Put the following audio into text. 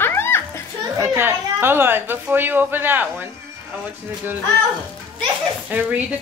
Okay, hold on. Before you open that one, I want you to go to this one. This is. And read the